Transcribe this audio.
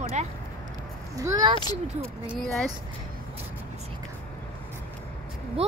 हो रहा है, जरा सी भी धूप नहीं है गाइस। वो।